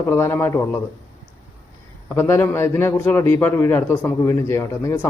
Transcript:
പ്രധാനമായിട്ടും ഉള്ളത്. അപ്പോൾ എന്തായാലും ഇതിനെക്കുറിച്ചുള്ള ഡീപ്പായിട്ട് വീഡിയോ അടുത്ത ദിവസം നമുക്ക് വീണ്ടും ചെയ്യാം കേട്ടോ. എന്തെങ്കിലും.